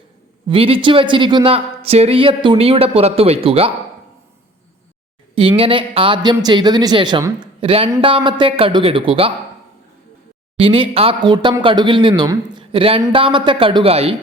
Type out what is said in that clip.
വിരിച്ചു വച്ചിരിക്കുന്ന ചെറിയ തുണിയുടെ പുറത്ത് വയ്ക്കുക. ഇങ്ങനെ ആദ്യം ചെയ്തതിനു ശേഷം രണ്ടാമത്തെ കടുകെടുക്കുക. ഇനി ആ കൂട്ടം കടുകിൽ നിന്നും രണ്ടാമത്തെ കടുകായി.